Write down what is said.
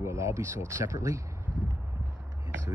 Will all be sold separately. And so